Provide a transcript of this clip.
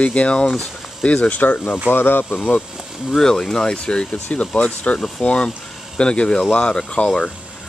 Gallons. These are starting to bud up and look really nice here. You can see the buds starting to form. Going to give you a lot of color.